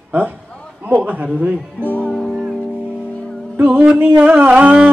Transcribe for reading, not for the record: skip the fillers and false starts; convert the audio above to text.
Hah? Mau ah hareureuy. Dunia.